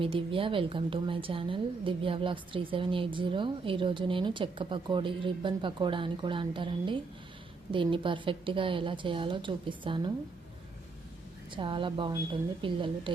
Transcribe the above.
Divya, welcome to my channel Divya vlogs 3780. ఈరోజు నేను చెక్క పకోడీ, రిబ్బన్ పకోడా అని కూడా అంటారండి. దీన్ని పర్ఫెక్ట్గా ఎలా చేయాలో చూపిస్తాను. చాలా బాగుంటుంది, పిల్లలు.